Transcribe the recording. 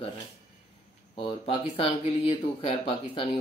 कर रहे हैं। और पाकिस्तान के लिए तो खैर पाकिस्तानी।